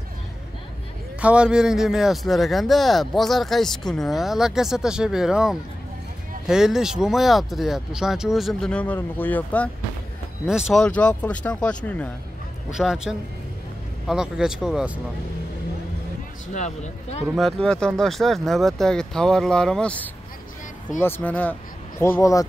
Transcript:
Tovar bering demayapsizlar ekanda, bozor qaysi kuni, lokatsiya tashlab bering. Tayinli ish bo'lmayapti deyapti. O'shaning uchun o'zimni nomerimni qo'yyapman. Men savol javob qilishdan qochmayman. O'shaning uchun aloqaga chiqaverasizlar. Shunaqa bo'ladi. Hurmatli vatandoshlar, navbatdagi tovarlarimiz xullas mana qo'lbola.